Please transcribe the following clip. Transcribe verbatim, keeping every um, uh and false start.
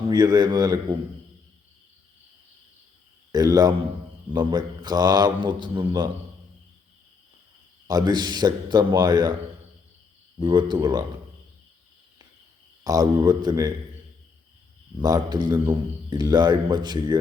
ആത്മീയത എന്ന നിലക്കും എല്ലാം നമ്മെ കാർന്നു തിന്നുന്ന അതിശക്തമായ വിപത്തുകളാണ്. ആ വിപത്തിനെ നാട്ടിൽ നിന്നും ഇല്ലായ്മ ചെയ്യ.